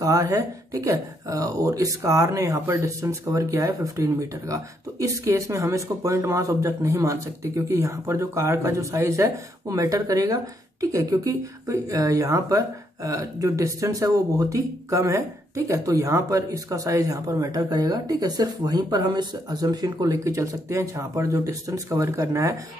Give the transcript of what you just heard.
Car है, ठीक है, और इस कार ने यहाँ पर डिस्टेंस कवर किया है 15 मीटर का। तो इस केस में हम इसको point mass object नहीं मान सकते, क्योंकि यहाँ पर जो कार का जो साइज है वो मैटर करेगा, ठीक है, क्योंकि यहाँ पर जो डिस्टेंस है वो बहुत ही कम है, ठीक है, तो यहाँ पर इसका साइज यहाँ पर मैटर करेगा, ठीक है। सिर्फ वहीं पर हम इस अजम्पशन को लेकर चल सकते हैं जहां पर जो डिस्टेंस कवर करना है।